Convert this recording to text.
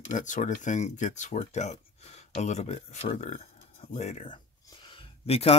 That sort of thing gets worked out a little bit further later. The